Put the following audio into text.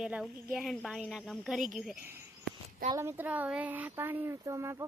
પેલા ઉગી ગયા છે ને પાણીના કામ કરી ગયું છે. ચાલો મિત્રો, હવે પાણી તો મારા.